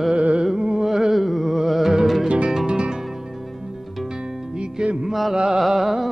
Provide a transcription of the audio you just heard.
Y qué mala.